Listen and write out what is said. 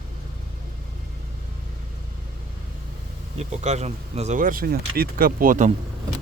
І покажемо на завершення під капотом.